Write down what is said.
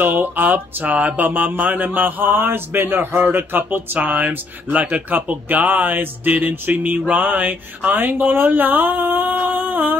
So uptight, but my mind and my heart's been hurt a couple times. Like a couple guys didn't treat me right. I ain't gonna lie.